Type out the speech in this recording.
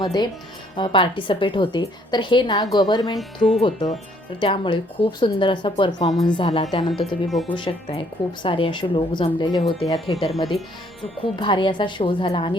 मध्ये पार्टिसिपेट होते. तर हे ना गव्हर्मेंट थ्रू होतं, तर त्यामुळे खूप सुंदर असा परफॉर्मन्स झाला. त्यानंतर तुम्ही बघू शकताय, खूप सारे असे लोक जमलेले होते या थिएटरमध्ये. तर खूप भारी असा शो झाला आणि.